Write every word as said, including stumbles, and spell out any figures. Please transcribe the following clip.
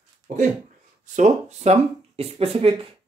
Okay, so some specific